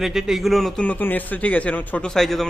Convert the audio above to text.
Related এইগুলো নতুন নতুন এসছে, ঠিক আছে, এরকম ছোটো সাইজে। তোমরা।